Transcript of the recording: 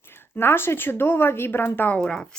Наша чудова Vibrant Aura.